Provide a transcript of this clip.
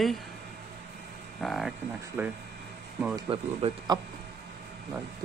I can actually move it a little bit up like